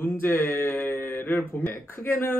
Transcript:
문제를 보면 크게는